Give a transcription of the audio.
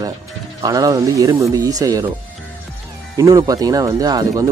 அதனால் வந்து எறும்பு வந்து ஈஸியாக ஏறும். இன்னொன்று பார்த்தீங்கன்னா வந்து அதுக்கு வந்து.